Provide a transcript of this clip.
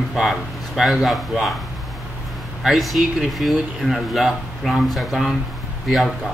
Anfal, Spoils of War. I seek refuge in Allah from Satan the outcast.